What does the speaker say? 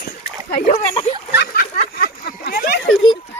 Ayo.